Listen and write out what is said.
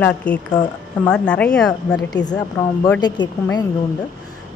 கேக்கு, இந்த மாதிரி நிறைய வெரைட்டிஸு. அப்புறம் பர்த்டே கேக்குமே இங்கே உண்டு.